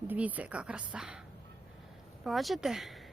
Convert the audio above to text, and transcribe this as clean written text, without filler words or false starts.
Дивіться, яка краса. Бачите?